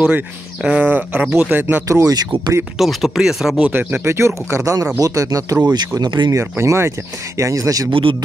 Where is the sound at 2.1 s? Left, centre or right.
Right.